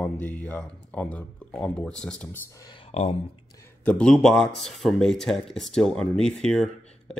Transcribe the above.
On the onboard systems. The blue box from Matek is still underneath here.